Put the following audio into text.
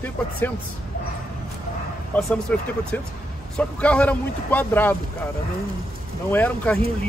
FT400. Passamos para FT400, só que o carro era muito quadrado, cara, não era um carrinho liso.